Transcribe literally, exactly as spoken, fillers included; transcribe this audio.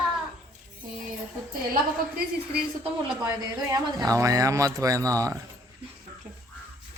ஏய், இதை சுத்து எல்லா பக்கம் three six three சுத்த முடியலப்பா. இது ஏதோ ஏமாந்துட்டாங்க. அவன் ஏமாத்து பையன்தான்.